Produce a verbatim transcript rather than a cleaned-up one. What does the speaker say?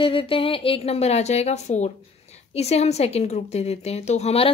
दे देते हैं, एक नंबर आ जाएगा फोर, इसे हम सेकंड ग्रुप दे देते हैं। तो हमारा।